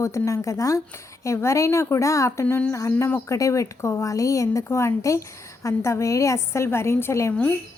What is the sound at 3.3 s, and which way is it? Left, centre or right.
A woman's voice, left.